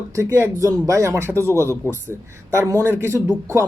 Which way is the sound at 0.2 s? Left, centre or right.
Right.